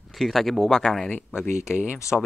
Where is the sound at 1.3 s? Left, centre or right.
Left.